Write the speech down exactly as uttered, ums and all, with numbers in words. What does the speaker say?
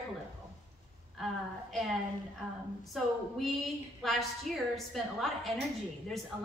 Political. Uh, and um, so we last year spent a lot of energy. There's a